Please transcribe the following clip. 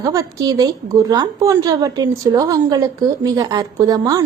பகவத்கீதை, குர்ஆன் போன்றவற்றின் சுலோகங்களுக்கு மிக அற்புதமான.